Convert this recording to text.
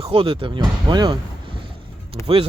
Ходите в нього, поняли? Ви.